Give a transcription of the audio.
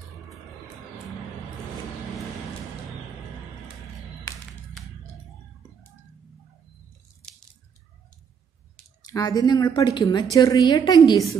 ആദ്യം നിങ്ങൾ പഠിക്കുമ്പോൾ ചെറിയ ടങ്കീസ്.